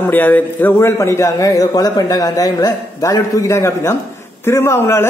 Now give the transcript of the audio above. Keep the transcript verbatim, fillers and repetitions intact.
முடியாது. ஏதோ ஊழல் பண்ணிட்டாங்க, ஏதோ கொலை பண்ணிட்டாங்க, அந்த டைம்ல வேலையை தூக்கிட்டாங்க அப்படின்னா திரும்ப அவங்களால.